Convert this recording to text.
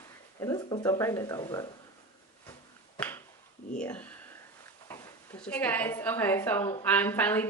It looks like I'm still pregnant though, but yeah. Hey guys, okay, so I'm finally